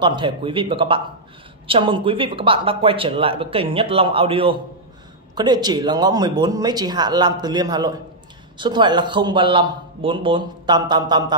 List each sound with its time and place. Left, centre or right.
0.0 s a man's voice: centre